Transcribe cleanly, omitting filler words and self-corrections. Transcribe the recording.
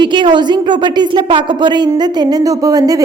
GK housing ப்ராப்பர்ட்டிஸில் பார்க்க போகிற இந்த தென்னந்தோப்பு வந்து